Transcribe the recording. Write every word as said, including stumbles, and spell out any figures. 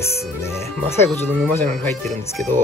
ですね。まあ最後ちょっと沼じゃなに入ってるんですけど。